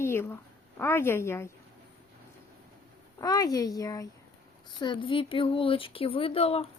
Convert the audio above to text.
Їла. Ай-яй-яй. Ай-яй-яй. Все, дві пігулочки видала.